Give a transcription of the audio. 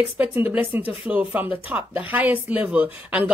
Expecting the blessing to flow from the top, the highest level, and